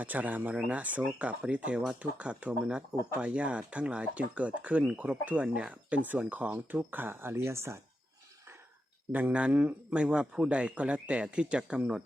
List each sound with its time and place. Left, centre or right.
0.0 s speech: right
9.3 s speech: centre